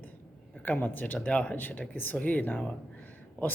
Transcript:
একামত যেটা দেওয়া হয় সেটা কি সহি না?